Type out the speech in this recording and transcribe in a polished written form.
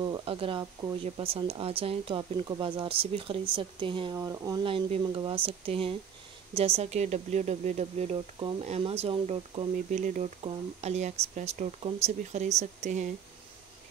तो अगर आपको ये पसंद आ जाएं तो आप इनको बाज़ार से भी ख़रीद सकते हैं और ऑनलाइन भी मंगवा सकते हैं, जैसा कि www.com, amazon.com, eBay.com, aliexpress.com से भी ख़रीद सकते हैं।